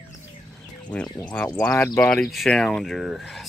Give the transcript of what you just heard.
Went wide body Challenger.